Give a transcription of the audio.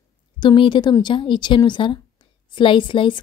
तुम्ही इथे तुमच्या इच्छेनुसार स्लाईस स्लाईस.